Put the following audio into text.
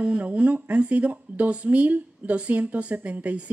1-1 han sido 2.275.